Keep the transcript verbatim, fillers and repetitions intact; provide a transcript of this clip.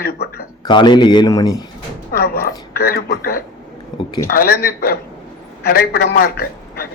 கேள்விப்பட்டேன். காலையில் ஏழு மணி. ஆமா, கேள்விப்பட்டேன். ஓகே. அதுலேருந்து இப்ப நடைப்படமா இருக்கேன்.